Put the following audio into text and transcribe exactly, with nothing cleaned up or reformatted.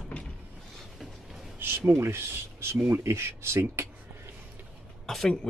Smallish, smallish sink. I think.